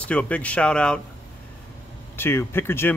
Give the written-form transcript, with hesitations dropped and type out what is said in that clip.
Let's do a big shout out to Picker Jim